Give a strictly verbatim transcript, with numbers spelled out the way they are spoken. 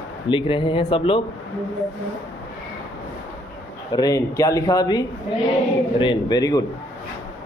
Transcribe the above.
लिख रहे हैं सब लोग? रेन। क्या लिखा अभी? Rain. Very good.